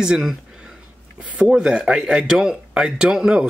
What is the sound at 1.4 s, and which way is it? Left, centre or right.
Speech, centre.